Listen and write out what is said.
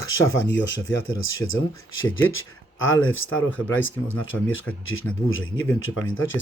Szafan i Joszef, ja teraz siedzę, siedzieć, ale w starohebrajskim oznacza mieszkać gdzieś na dłużej. Nie wiem, czy pamiętacie.